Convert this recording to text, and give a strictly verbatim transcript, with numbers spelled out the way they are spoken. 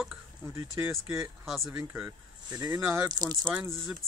Und die T S G Harsewinkel. Wenn ihr innerhalb von zweiundsiebzig